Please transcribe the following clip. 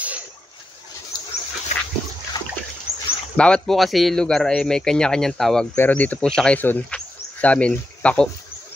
Bawat po kasi lugar ay may kanya-kanyang tawag, pero dito po sa Quezon, sa amin, pako.